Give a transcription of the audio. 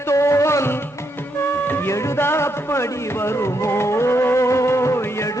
தோன் எழுதாப்படி வருமோ?